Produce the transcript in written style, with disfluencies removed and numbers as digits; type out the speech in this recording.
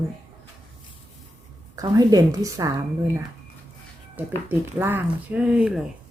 เขาให้เด่นที่3ด้วยนะ แต่ไปติดล่างเฉยเลย